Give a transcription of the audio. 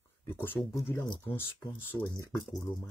Because ó gbójú láwọn tó ń sponsor ẹni pé kò lọ máa.